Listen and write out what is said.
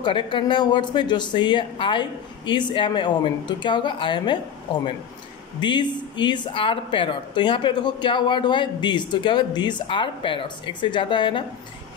Correct करना है words में जो सही है। I is am a woman, तो क्या होगा? I am a woman. This is are parrot, तो यहाँ पे देखो क्या वर्ड हुआ है, दिस, तो क्या होगा? These are parrots, एक से ज़्यादा है ना।